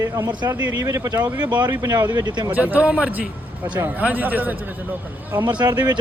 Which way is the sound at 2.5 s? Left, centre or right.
Right.